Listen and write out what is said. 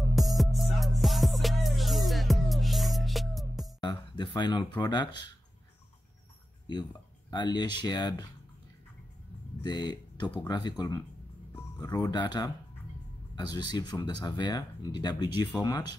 The final product, we've earlier shared the topographical raw data as received from the surveyor in DWG format.